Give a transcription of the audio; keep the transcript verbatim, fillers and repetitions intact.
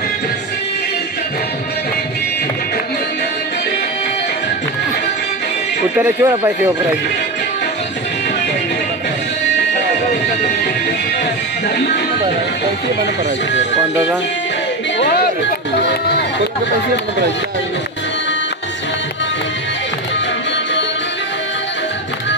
اتره چوره پیسې وپراځي؟ پیسې باندې پراځي. پندازه پیسې باندې پراځي.